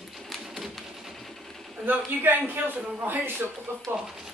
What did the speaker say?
And look, you're getting kills with a right shot, what the fuck?